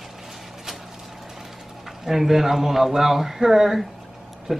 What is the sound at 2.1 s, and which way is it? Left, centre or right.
Speech, centre.